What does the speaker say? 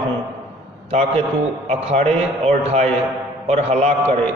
हूँ, ताकि तू उखाड़े और ढाए और हलाक करे।